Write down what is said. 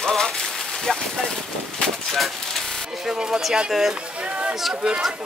Ja, die film wat ja, is gebeurd.